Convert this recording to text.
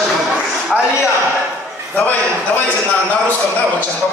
Алия, давайте на русском, да, вот сейчас.